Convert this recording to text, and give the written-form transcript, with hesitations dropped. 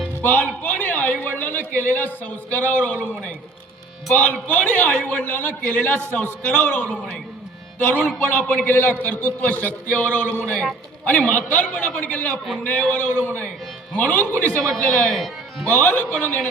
बालपण हे आई वडिलांना केलेल्या संस्कारावर अवलंबून आहे. बालपण हे आई वडिलांना केलेल्या संस्कारावर अवलंबून आहे. तरुणपण आपण केलेल्या कर्तृत्व शक्तीवर अवलंबून आहे आणि म्हातारपण आपण केलेल्या पुण्यावर अवलंबून आहे. म्हणून कुणी म्हटलेलं आहे, बालपण.